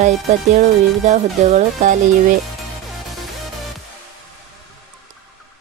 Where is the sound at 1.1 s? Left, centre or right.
Centre.